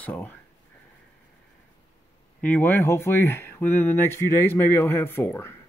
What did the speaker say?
So anyway, hopefully within the next few days, maybe I'll have 4.